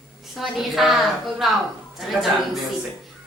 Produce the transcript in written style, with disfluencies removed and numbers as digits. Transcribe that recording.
สวัสดีค่ะ พวกเราจักรจันทร์มิวสิก